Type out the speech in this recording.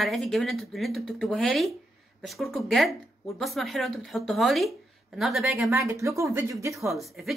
التعليقات الجميلة اللي انتوا بتكتبوها لي، بشكركم بجد، والبصمه الحلوة اللي انتوا بتحطوها لي. النهارده بقى يا جماعة جبت لكم فيديو جديد خالص. الفيديو.